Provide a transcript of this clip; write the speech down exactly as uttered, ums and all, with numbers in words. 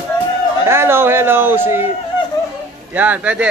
Hello, hello, si... Yan, pwede.